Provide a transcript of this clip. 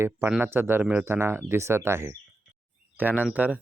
50चा दर मिळताना दिसत आहे. त्यानंतर.